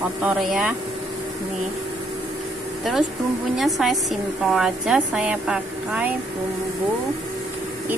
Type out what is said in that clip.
Kotor ya. Nih. Terus bumbunya saya simpel aja, saya pakai bumbu.